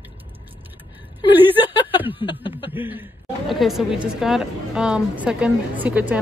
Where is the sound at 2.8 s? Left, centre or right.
Centre.